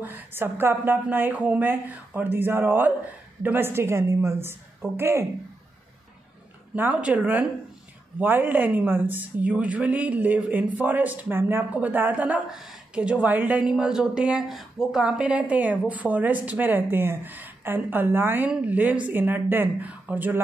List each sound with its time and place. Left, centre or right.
0.0 s a woman's voice: right
6.7 s a woman's voice: centre
12.4 s a woman's voice: centre; by 13.6 s right
13.6 s a woman's voice: centre